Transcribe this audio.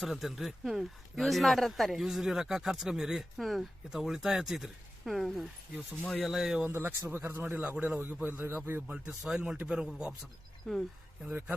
ಅಂತೇನ್ರಿ. Use ಮಾಡಿರ್ತಾರೆ. Use ರೀ, ರೊಕ್ಕ ಖರ್ಚು ಕಮ್ಮಿ ರೀ. ಈತ ಉಳಿತಾಯ ಹೆಚ್ಚೈತ್ರಿ. ಹ್ಮ್ ಹ್ಮ್ ಇವು ಸುಮ್ಮ ಎಲ್ಲ 1 ಲಕ್ಷ ರೂಪಾಯಿ ಖರ್ಚು ಮಾಡಿ ಲಾಗೋಡಿ ಎಲ್ಲ ಹೋಗಿ ಇಲ್ರಿ. ಈಗ ಮಲ್ಟಿ ಸಾಯಿಲ್ ಮಲ್ಟಿಪೇರ್ ವಾಪಸ್ ಅಂದ್ರೆ.